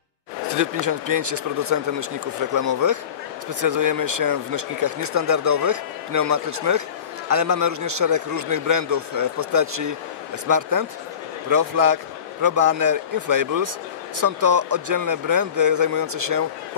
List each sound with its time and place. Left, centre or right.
0.5 s speech: right
1.3 s a man's voice: right
2.5 s a man's voice: right